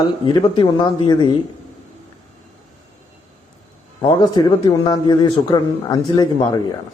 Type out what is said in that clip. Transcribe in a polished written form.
21-ാം തീയതി, ഓഗസ്റ്റ് 21-ാം തീയതി ശുക്രൻ 5-ലേക്ക് മാറുകയാണ്.